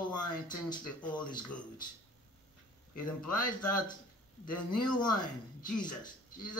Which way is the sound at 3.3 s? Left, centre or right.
Centre.